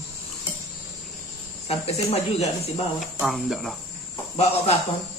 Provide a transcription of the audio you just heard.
Sampai SMA juga masih bawa. Ah, enggak lah. Bawa kapan?